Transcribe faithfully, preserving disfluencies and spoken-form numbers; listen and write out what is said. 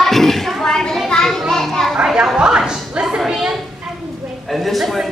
All right, y'all watch. Listen, Ben. And this one.